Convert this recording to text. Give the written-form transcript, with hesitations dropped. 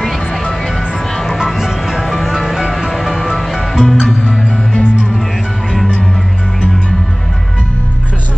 Very excited to hear this as well.